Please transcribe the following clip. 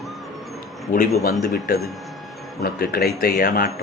முடிவு வந்துவிட்டது. உனக்கு கிடைத்த ஏமாற்றம்.